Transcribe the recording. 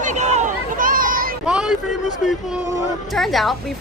Bye, famous people. Turns out we